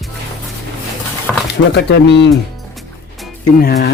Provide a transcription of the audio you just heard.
แล้วก็จะมี สิงหา